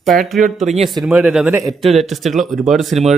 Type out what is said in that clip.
Patriot തുടങ്ങിയ സിനിമകളുടെ തന്നെ ഏറ്റവും ലേറ്റസ്റ്റ് ആയിട്ടുള്ള ഒരുപാട് സിനിമകളുടെ.